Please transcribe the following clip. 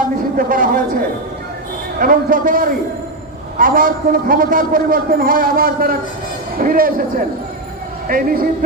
নিষিদ্ধ করা হয়েছে এবং যতবারই আবার কোনো ক্ষমতার পরিবর্তন হয় আবার তারা ফিরে এসেছেন। এই নিষিদ্ধ।